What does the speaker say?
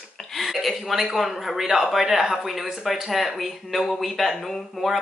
If you want to go and read up about it, have we knows about it, we know a wee bit more.